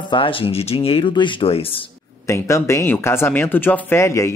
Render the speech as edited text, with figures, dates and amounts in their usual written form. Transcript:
Lavagem de dinheiro dos dois. Tem também o casamento de Ofélia e